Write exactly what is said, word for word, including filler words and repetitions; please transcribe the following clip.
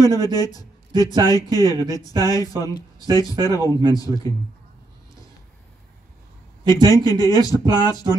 Kunnen we dit, dit tij keren, dit tij van steeds verdere ontmenselijking? Ik denk in de eerste plaats door